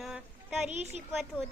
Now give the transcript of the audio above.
तरी शिकवत होते.